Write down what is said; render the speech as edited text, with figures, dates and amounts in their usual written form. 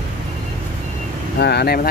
Anh em.